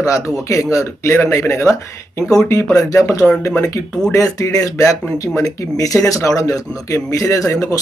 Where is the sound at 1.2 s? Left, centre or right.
Left.